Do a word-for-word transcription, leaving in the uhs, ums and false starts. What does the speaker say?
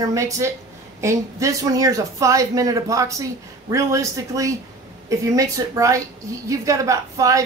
And mix it. And this one here is a five minute epoxy. Realistically, if you mix it right, you've got about five.